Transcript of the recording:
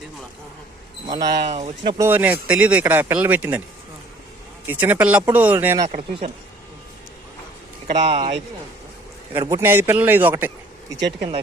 మొన్న వచ్చినప్పుడు నేను తెలీదు ఇక్కడ పిల్లలు పెట్టిందండి. ఈ చిన్న పిల్లలప్పుడు నేను అక్కడ చూశాను. ఇక్కడ పుట్టిన 5 పిల్లలు, ఇది ఒకటి ఈ చెట్టు కింద.